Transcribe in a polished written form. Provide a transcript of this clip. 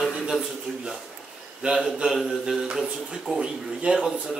Dans ce truc-là, dans ce truc horrible. Hier, on s'en